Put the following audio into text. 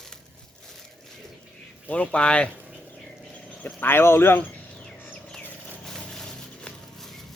โอ้ลงไป จะตายว่าเอาเรื่อง